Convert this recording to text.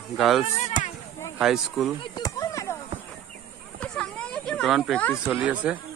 Girls High School. বৰ্তমান practice চলি আছে।